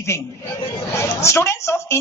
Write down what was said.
Students of